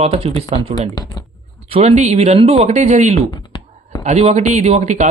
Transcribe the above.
తర్వాత చూపిస్తాను చూడండి. చూడండి, ఇవి రెండు ఒకటే జరీలు, అది ఒకటి ఇది ఒకటి కాదు.